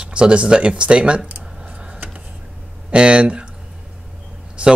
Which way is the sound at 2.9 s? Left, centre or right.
Right.